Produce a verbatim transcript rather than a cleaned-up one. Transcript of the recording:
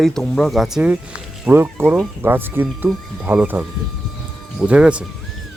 তোমরা গাছে প্রয়োগ করো, গাছ কিন্তু ভালো থাকবে। বোঝা গেছে?